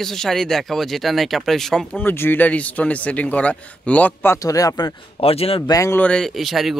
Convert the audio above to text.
কিছু শাড়ি দেখাবো যেটা নাকি আপনার সম্পূর্ণ জুয়েলারি স্টোনে সেটিং করা, লক পাথরে আপনার অরিজিনাল ব্যাঙ্গালোরে এই শাড়িগুলো।